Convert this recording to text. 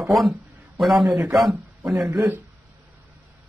Japon, un american, un englez.